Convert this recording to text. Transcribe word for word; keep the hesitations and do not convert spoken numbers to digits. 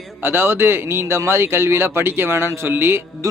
அதாவது நீ இந்த மாதிரி கல்வியில படிக்க வேணாம்னு சொல்லி.